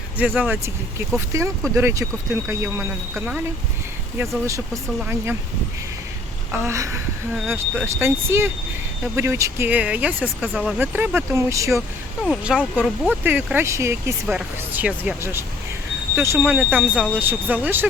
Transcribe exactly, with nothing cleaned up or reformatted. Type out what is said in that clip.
Зв'язала тільки кофтинку. До речі, кофтинка є в мене на каналі. Я залишу посилання. А е, штанці, брючки, Яся сказала, не треба, тому що, ну, жалко роботи, краще якийсь верх ще зв'яжеш. Тож у мене там залишок залишився.